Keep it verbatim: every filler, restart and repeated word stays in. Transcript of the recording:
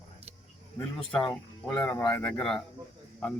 నిలుపు స్థలం పోలేరమ్మ రాయి దగ్గర.